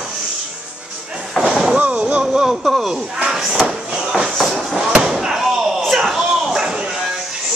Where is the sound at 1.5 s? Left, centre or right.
Centre.